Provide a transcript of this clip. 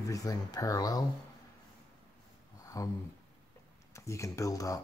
Everything parallel. You can build up.